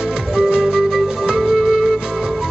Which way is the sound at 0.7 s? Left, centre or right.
Centre.